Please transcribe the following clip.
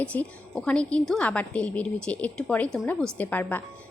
ওখানে কিন্তু আবার তেল বের হয়েছে, একটু পরেই তোমরা বুঝতে পারবা।